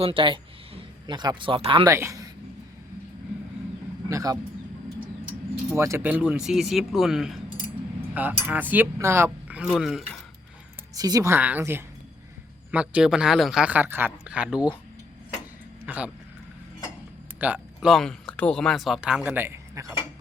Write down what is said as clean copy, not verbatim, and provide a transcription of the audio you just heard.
สนใจ นะครับ สอบถามได้ นะครับ บ่ว่าจะเป็นรุ่น 40 รุ่น50นะครับ รุ่น 45จังซี้ มักเจอปัญหาเรื่องขาขาดดู นะครับ ก็ลองโทรเข้ามาสอบถามกันได้นะครับ